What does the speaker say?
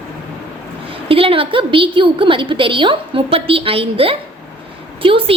இதில் நமக்கு பிக்யூவுக்கு மதிப்பு தெரியும் 35, QC.